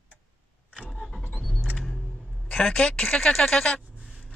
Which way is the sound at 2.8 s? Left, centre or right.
Centre.